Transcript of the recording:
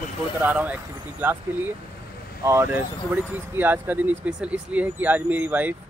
छोड़कर आ रहा हूँ एक्टिविटी क्लास के लिए। और सबसे बड़ी चीज़ कि आज का दिन स्पेशल इसलिए है कि आज मेरी वाइफ